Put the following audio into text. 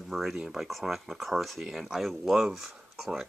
Meridian by Cormac McCarthy, and I love Cormac.